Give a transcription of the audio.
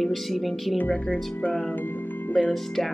Receiving Keating records from Layla's dad.